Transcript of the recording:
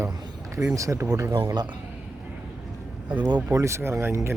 Green shirt போட்டிருக்கவங்களாம். அதுபோக போலீஸ்காரங்க இங்கே.